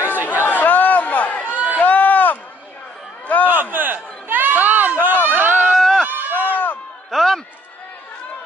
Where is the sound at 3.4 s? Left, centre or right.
Right.